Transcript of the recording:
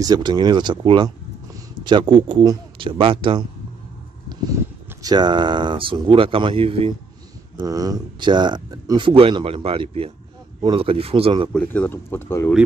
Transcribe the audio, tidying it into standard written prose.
Ya kutengeneza chakula cha kuku, cha bata, cha sungura kama hivi, cha mifugo aina mbalimbali pia. Wewe unaweza kujifunza, unaweza kuelekeza tu popote pale ulipo.